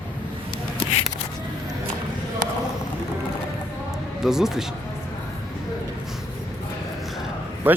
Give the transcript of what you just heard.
До зустрічі!